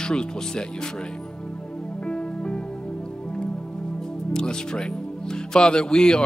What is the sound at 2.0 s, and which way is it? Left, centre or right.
Music, left.